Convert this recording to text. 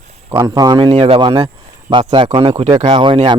Confirm আমি নিয়ে যাবানে। বাচ্চা এখনও খুঁটে খাওয়া হয়নি। আমি।